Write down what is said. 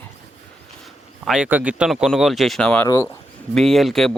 ఆ యొక్క గిత్తను కొనుగోలు చేసిన వారు బిఎల్కే.